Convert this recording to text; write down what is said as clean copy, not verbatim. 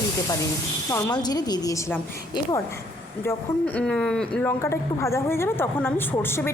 দিতে পারিনি, নর্মাল জিরে দিয়ে দিয়েছিলাম। এরপর যখন লঙ্কাটা একটু ভাজা হয়ে যাবে তখন আমি সর্ষে।